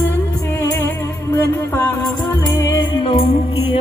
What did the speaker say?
นเพ เหมือนฝั่งทะเลหลงเกี่ย